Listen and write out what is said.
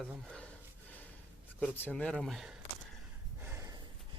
Разом з корупціонерами.